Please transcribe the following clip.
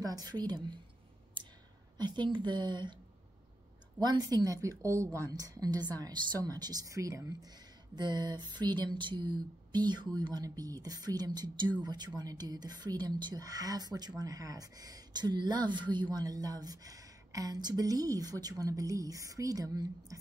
About freedom. I think the one thing that we all want and desire so much is freedom. The freedom to be who you want to be, the freedom to do what you want to do, the freedom to have what you want to have, to love who you want to love, and to believe what you want to believe. Freedom, I